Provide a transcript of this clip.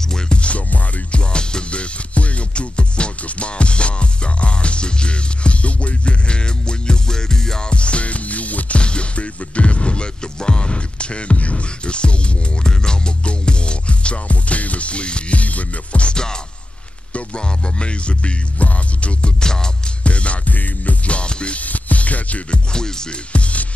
When somebody drop and then bring them to the front, 'cause my rhyme's the oxygen. Then wave your hand when you're ready, I'll send you into your favorite dance, but let the rhyme continue. And so on, and I'ma go on simultaneously, even if I stop. The rhyme remains to be rising to the top, and I came to drop it, catch it and quiz it.